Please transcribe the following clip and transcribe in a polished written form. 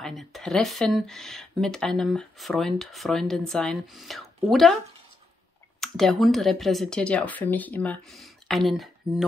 Ein Treffen mit einem Freund, Freundin sein. Oder der Hund repräsentiert ja auch für mich immer einen